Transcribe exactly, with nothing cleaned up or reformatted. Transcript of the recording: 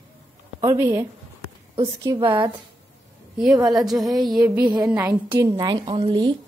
और भी है। उसके बाद ये वाला जो है ये भी है ninety nine only.